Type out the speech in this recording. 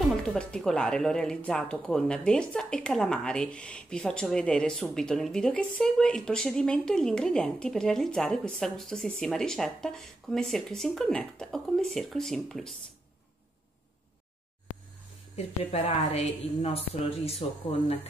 Molto particolare, l'ho realizzato con verza e calamari. Vi faccio vedere subito nel video che segue il procedimento e gli ingredienti per realizzare questa gustosissima ricetta con Monsieur Cuisine Connect o con Monsieur Cuisine Plus. Per preparare il nostro riso con